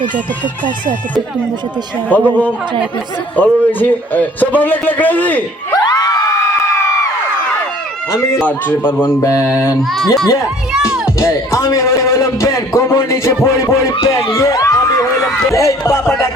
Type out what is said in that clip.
তো যতটুকু পারছি অতটুকু তোমাদের সাথে শেয়ার করার অল্প কম। ট্রাই করছি। অল্প বেশি। So public crazy. আমি 111 band. Yeah. Hey, আমি হইলাম ব্যান্ড, কোমর নিচে পড়ি পড়ি প্যান্ট। Yeah, আমি হইলাম এই পাপাটা।